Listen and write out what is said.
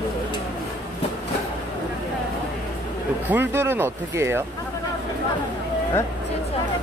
굴들은 어떻게 해요? 에?